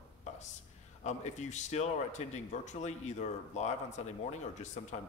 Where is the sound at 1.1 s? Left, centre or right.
Left.